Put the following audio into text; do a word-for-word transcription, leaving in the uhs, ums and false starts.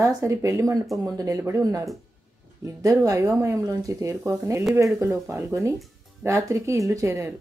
సరాసరి పెళ్లి మండపం ముందు నిలబడి ఉన్నారు. ఇద్దరూ అయోమయంలోంచి తేరుకోకనే పెళ్లి వేడుకలో పాల్గొని రాత్రికి ఇల్లు చేరారు.